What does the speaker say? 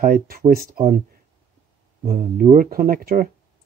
Twist on lure connector.